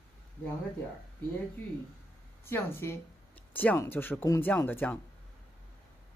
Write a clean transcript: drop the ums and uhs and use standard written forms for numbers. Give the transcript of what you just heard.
两个点儿，别具匠心。匠就是工匠的匠。